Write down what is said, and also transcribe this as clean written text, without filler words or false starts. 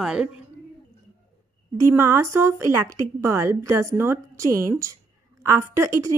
Bulb. The mass of electric bulb does not change after it.